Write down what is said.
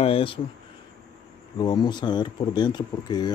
Eso lo vamos a ver por dentro porque yo